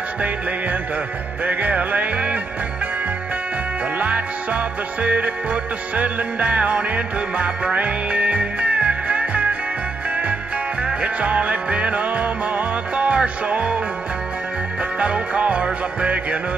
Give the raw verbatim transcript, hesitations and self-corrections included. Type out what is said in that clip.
Stately into big L A. The lights of the city put the settling down into my brain. It's only been a month or so, but that old car's a begging.